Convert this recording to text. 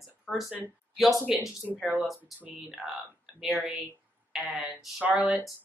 As a person. You also get interesting parallels between Mary and Charlotte.